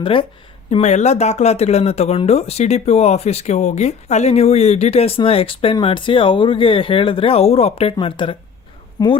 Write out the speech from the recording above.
ಅಂದರೆ ನಿಮ್ಮ ಎಲ್ಲ ದಾಖಲಾತಿಗಳನ್ನು ತಗೊಂಡು CDPO ಆಫೀಸ್ಗೆ ಹೋಗಿ ಅಲ್ಲಿ ನೀವು ಈ ಡೀಟೇಲ್ಸ್ನ ಎಕ್ಸ್ಪ್ಲೈನ್ ಮಾಡಿಸಿ ಅವ್ರಿಗೆ ಹೇಳಿದ್ರೆ ಅವರು ಅಪ್ಡೇಟ್ ಮಾಡ್ತಾರೆ. 3.